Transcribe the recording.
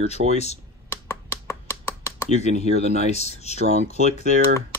Your choice. You can hear the nice strong click there.